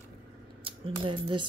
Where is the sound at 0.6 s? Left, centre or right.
Right.